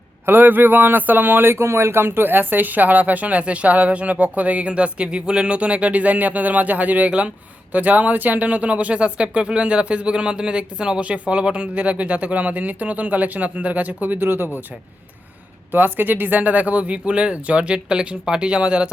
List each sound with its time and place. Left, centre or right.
0.3 s speech: right
15.7 s speech: right